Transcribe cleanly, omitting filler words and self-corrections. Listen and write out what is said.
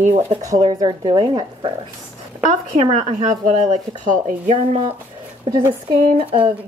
What the colors are doing at first. Off camera, I have what I like to call a yarn mop, which is a skein of